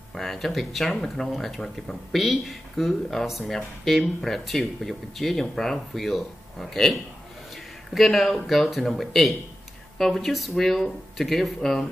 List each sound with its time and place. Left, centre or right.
0.1 s speech: centre